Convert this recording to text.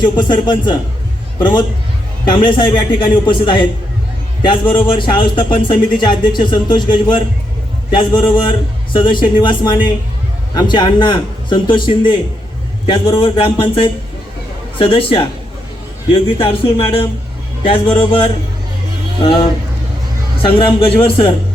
उपसरपंच प्रमोद कांबळे साहेब या ठिकाणी उपस्थित आहेत. त्याचबरोबर शाळा व्यवस्थापन समितीचे अध्यक्ष संतोष गजबर, त्याचबरोबर सदस्य निवास माने, आमचे अण्णा संतोष शिंदे, त्याचबरोबर ग्रामपंचायत सदस्या योगिता अडसूळ मॅडम, त्याचबरोबर संग्राम गजबर सर.